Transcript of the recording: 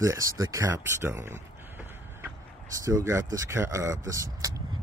This, the capstone. Still got this.